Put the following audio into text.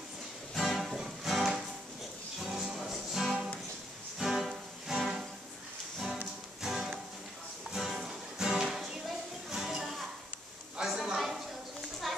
Would you like to come to Nice and loud. Baha'i Children's Class?